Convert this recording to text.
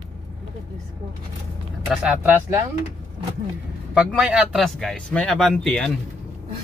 Bakit Diyos ko? Atras-atras lang. Pag may atras guys, may abanti yan.